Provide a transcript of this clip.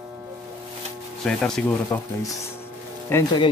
Sweater siguro to, guys. Ayan siya, guys.